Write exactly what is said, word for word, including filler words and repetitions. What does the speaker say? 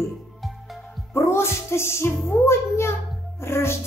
Просто сегодня Рождество.